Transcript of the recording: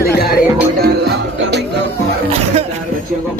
ગાડી મોટર.